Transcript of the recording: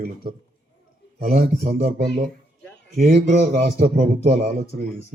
చేయగలుగుతారు. అలాంటి సందర్భంలో కేంద్ర రాష్ట్ర ప్రభుత్వాలు ఆలోచన చేసి.